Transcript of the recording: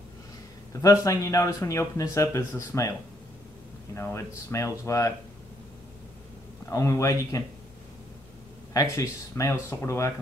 The first thing you notice when you open this up is the smell. You know, it smells like, the only way you can actually smell sort of like a